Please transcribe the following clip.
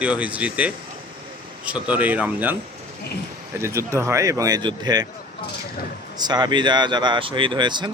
হিজরিতে 17ই রমজান এই যে যুদ্ধ হয় এবং এই যুদ্ধে সাহাবীরা যারা শহীদ হয়েছেন।